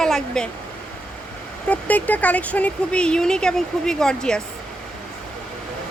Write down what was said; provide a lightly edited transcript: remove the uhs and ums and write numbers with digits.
লাগবে। প্রত্যেকটা কালেকশনই খুবই ইউনিক এবং খুবই গর্জিয়াস।